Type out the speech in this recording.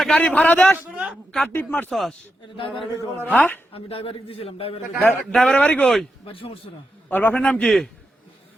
গাড়ি ভাড়া দেস, কার টিপ মারছস? হ্যাঁ, আমি ড্রাইভারে দিছিলাম, ড্রাইভার। ড্রাইভারের বাড়ি কই? বাড়ি সমস্যা। ওর বাপের নাম কি?